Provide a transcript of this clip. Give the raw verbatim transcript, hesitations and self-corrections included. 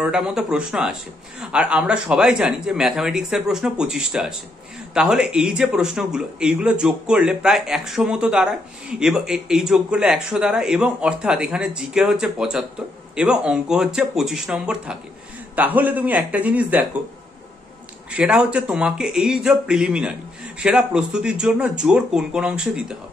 পনেরোটার মতো প্রশ্ন আসে, আর আমরা সবাই জানি যে ম্যাথামেটিক্সের প্রশ্ন পঁচিশটা আসে। তাহলে এই যে প্রশ্নগুলো, এইগুলো যোগ করলে প্রায় একশো মতো দাঁড়ায়, এবং এই যোগ করলে একশো দাঁড়ায়, এবং অর্থাৎ এখানে জিকে হচ্ছে পঁচাত্তর এবং অঙ্ক হচ্ছে পঁচিশ নম্বর থাকে। তাহলে তুমি একটা জিনিস দেখো, সেটা হচ্ছে তোমাকে এই যে প্রিলিমিনারি সেটা প্রস্তুতির জন্য জোর কোন কোন অংশে দিতে হবে।